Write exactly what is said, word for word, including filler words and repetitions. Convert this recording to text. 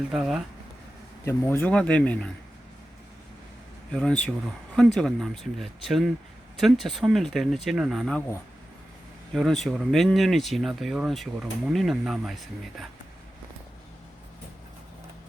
다가 이제 모주가 되면은 이런 식으로 흔적은 남습니다. 전, 전체 소멸되지는 안 하고 이런 식으로 몇 년이 지나도 이런 식으로 무늬는 남아 있습니다.